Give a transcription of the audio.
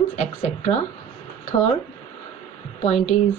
Etc. Third point is